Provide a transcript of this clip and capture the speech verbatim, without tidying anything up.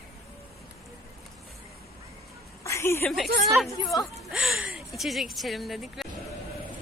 Yemek sonrası. İçecek içelim dedik.